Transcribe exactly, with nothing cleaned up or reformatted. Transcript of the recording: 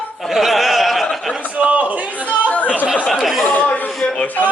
재밌어. 재밌어? 아, 이렇게. 어,